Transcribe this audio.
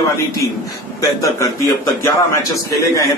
वाली टीम बेहतर करती है। अब तक 11 मैचेस खेले गए हैं।